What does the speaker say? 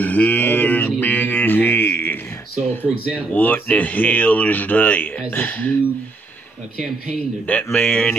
Head as big as he. So, for example, what the hell is that? Has this new campaign. That man.